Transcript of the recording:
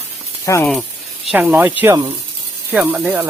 ช่างน้อยเชื่อมอันนี้อะไร